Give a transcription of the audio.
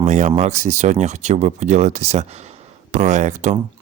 Я Макс, і сьогодні хотів би поділитися проектом.